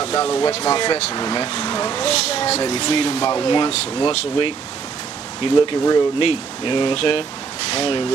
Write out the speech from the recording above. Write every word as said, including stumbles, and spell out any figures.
Dollar Westmont Festival, man. Said he feed him about once, once a week. He looking real neat, you know what I'm saying? I don't even.